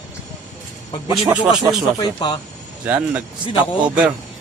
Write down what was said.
Wash, wash, Pag binili ko kasi yung sa wash, wash, wash, Paypa, Diyan, nag-stop over.